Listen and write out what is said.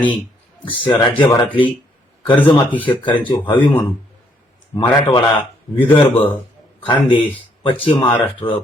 आणि राज्यभरातली कर्जमाफी शेतकऱ्यांची व्हावी म्हणून मराठवाडा, विदर्भ, खानदेश, पश्चिम महाराष्ट्र.